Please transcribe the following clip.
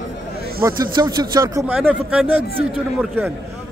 ما تنسوش تشاركوا معنا في قناة زيتون مرجان.